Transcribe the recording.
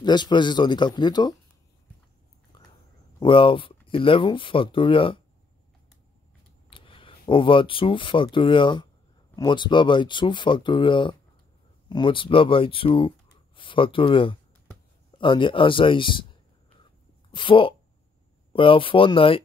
Let's press it on the calculator. We have 11 factorial over 2 factorial multiplied by 2 factorial multiplied by 2 factorial, and the answer is 4. We have 4 9.